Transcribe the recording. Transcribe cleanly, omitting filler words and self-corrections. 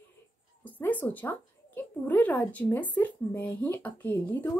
उसने सोचा कि पूरे राज्य में सिर्फ मैं ही अकेली दो।